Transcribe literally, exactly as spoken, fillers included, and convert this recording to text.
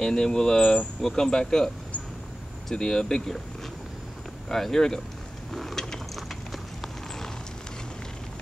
And then we'll uh, we'll come back up to the uh, big gear. All right, here we go.